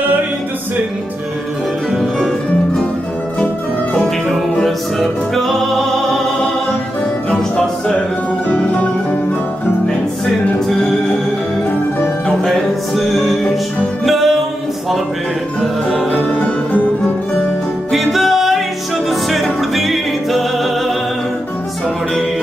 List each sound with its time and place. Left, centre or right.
4.6 s music: centre
7.2 s music: left
9.8 s music: centre
12.9 s music: centre
15.6 s music: centre
16.1 s music: left
17.9 s music: centre